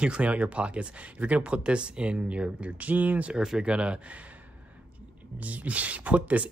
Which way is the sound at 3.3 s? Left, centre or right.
Centre.